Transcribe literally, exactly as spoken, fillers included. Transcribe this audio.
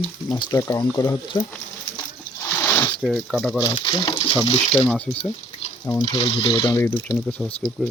মাছটা কাউন্ট করা হচ্ছে, আজকে কাটা করা হচ্ছে। ছাব্বিশটায় মাছ হয়েছে। এমন সকল ভিডিও পেতে আমাদের ইউটিউব চ্যানেলকে সাবস্ক্রাইব করে।